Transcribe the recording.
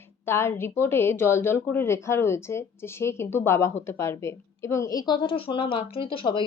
তার রিপোর্টে জল জল করে লেখা রয়েছে যে সে কিন্তু বাবা হতে পারবে। এবং এই কথাটা শোনা মাত্রই তো সবাই।